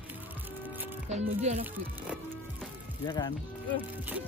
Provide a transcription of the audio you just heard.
Ikan muji enak sih. Ya kan?